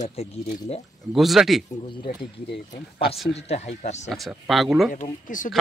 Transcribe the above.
গিরে গেলে গুজরাটি, গুজরাটি গিরে পার্সেন্টেজটা হাই পার্সেন্ট। আচ্ছা, পাগুলো এবং কিছু।